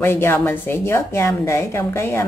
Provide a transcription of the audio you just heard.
Bây giờ mình sẽ vớt ra mình để trong cái.